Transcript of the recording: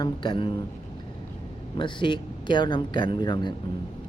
ำกัน มาซีกแก้วนำกันพี่น้องเนี่ย